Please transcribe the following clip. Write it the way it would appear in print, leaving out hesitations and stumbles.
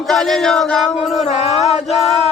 కలియుగమును రాజా.